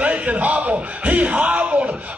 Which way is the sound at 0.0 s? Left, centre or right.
Right.